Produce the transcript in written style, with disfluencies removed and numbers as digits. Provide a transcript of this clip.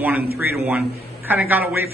1 and 3-1. Kind of got away.